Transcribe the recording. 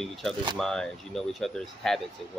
Each other's minds, you know each other's habits and